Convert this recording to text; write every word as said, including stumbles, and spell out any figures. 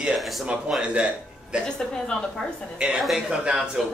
Yeah, and so my point is that, that It just depends on the person as well. and I think it comes down to.